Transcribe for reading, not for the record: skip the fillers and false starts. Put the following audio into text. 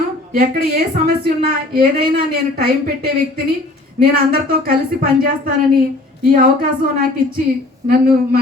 ఎక్కడ ఏ సమస్య ఉన్నా ఏదైనా నేను టైం పెట్టే వ్యక్తిని, నేను అందరితో కలిసి పనిచేస్తానని ఈ అవకాశం నాకు ఇచ్చి నన్ను.